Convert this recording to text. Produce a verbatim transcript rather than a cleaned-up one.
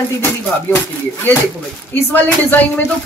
Aunty दीदी भाभियों के लिए। ये देखो भाई, इस वाले डिजाइन में तो।